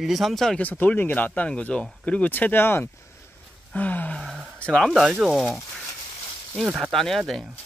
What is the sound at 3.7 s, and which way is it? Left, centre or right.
Speech, left.